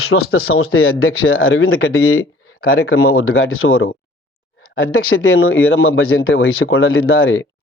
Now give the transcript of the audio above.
ವಿಶ್ವಸ್ತ ಸಂಸ್ಥೆಯ ಅಧ್ಯಕ್ಷ ಅರವಿಂದ ಕಟಗಿ ಕಾರ್ಯಕ್ರಮ ಉದ್ಘಾಟಿಸುವರು. ಅಧ್ಯಕ್ಷತೆಯನ್ನು ಈರಮ್ಮ ಭಜಂತ್ರಿ ವಹಿಸಿಕೊಳ್ಳಲಿದ್ದಾರೆ.